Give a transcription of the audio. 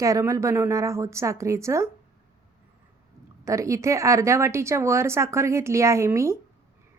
Caramel बनवणार आहोत साखरेचं. तर इथे अर्ध्या वाटीच्या वर साखर घेतली आहे मी.